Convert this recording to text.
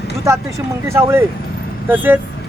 Youth अध्यक्ष मंगेश आवळे तसेच.